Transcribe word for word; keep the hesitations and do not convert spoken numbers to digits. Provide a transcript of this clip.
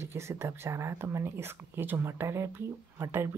तरीके से दब जा रहा है। तो मैंने इस ये जो मटर है अभी मटर भी।